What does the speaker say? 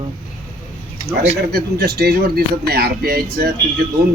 कार्यकर्ते तुमच्या स्टेजवर दिसत नाही. RPIचं तुमचे दोन.